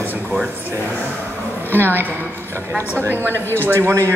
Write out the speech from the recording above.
Some chords? Say anything? No, I don't. Okay. I was hoping one of you would. Just do one of your.